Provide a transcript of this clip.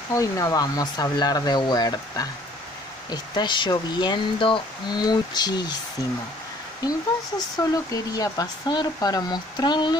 Hoy no vamos a hablar de huerta. Está lloviendo muchísimo. Entonces solo quería pasar para mostrarles.